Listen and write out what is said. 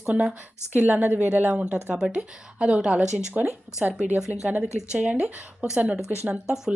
కున్న స్కిల్ అన్నది వేరేలా ఉంటుంది కాబట్టి అది ఒకటి ఆలోచించుకొని ఒకసారి పీడిఎఫ్ లింక్ అనేది క్లిక్ చేయండి. ఒకసారి నోటిఫికేషన్ అంతా ఫుల్.